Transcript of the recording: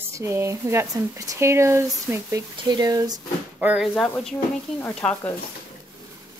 Today we got some potatoes to make baked potatoes, or is that what you were making, or tacos?